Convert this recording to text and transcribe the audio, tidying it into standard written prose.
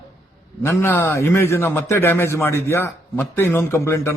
ನನ್ನ ಇಮೇಜ್ ಅನ್ನ ಮತ್ತೆ ಡ್ಯಾಮೇಜ್ ಮಾಡಿದ್ಯಾ, ಮತ್ತೆ ಇನ್ನೊಂದು ಕಂಪ್ಲೇಂಟ್.